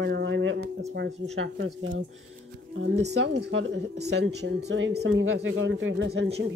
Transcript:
In alignment as far as your chakras go. This song is called Ascension, so maybe some of you guys are going through an ascension.